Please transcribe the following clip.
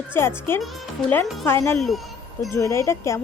হচ্ছে আজকের full and final look. তো জুয়েলারিটা কেমন?